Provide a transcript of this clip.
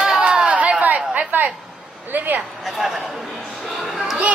High five, high five. Olivia. High five, honey.